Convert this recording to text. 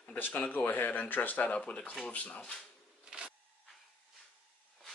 I'm just going to go ahead and dress that up with the cloves now.